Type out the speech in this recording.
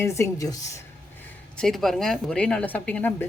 Amazing juice செய்து பாருங்கள். ஒரே நாளில் சாப்பிட்டீங்கன்னா.